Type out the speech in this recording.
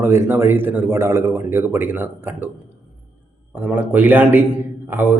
നമ്മൾ വരുന്ന വഴിയിൽ തന്നെ ഒരുപാട് ആളുകൾ വണ്ടിയൊക്കെ പഠിക്കുന്നത് കണ്ടു. അപ്പോൾ നമ്മളെ കൊയിലാണ്ടി ആ ഒരു.